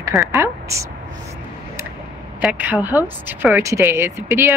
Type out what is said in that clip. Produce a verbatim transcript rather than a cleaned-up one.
Her out. The co-host for today's video.